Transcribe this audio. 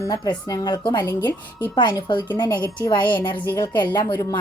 പ്രശ്നങ്ങൾക്കും അല്ലെങ്കിൽ ഇപ്പോൾ അനുഭവിക്കുന്ന നെഗറ്റീവായ എനർജികൾക്കെല്ലാം ഒരു